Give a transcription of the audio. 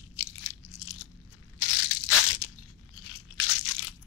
(no speech)